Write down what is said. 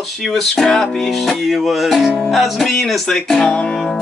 She was scrappy, she was as mean as they come.